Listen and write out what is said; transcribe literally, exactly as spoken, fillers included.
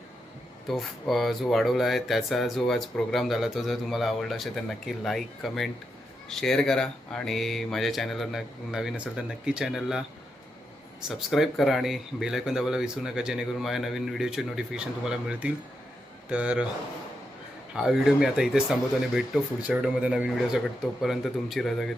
तो अ, जो वाढवला आहे, त्याचा जो आज प्रोग्राम झाला, तो जर तुम्हाला आवडला असेल तर नक्की like, comment, share करा आणि माझ्या चॅनलला न नवीन असेल तर नक्की चॅनलला सबस्क्राईब करा आणि बेल आयकॉन दाबायला विसरू नका, जेणेकरून माझ्या नवीन व्हिडिओचे नोटिफिकेशन तुम्हाला मिळतील. तर हा व्हिडिओ मी आता इथेच थांबवतो आणि भेटतो पुढच्या व्हिडिओमध्ये नवीन व्हिडिओसकट. तोपर्यंत तुमची रजा घेतो.